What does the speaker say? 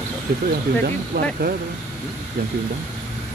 Besok yang diundang warga atau yang diundang?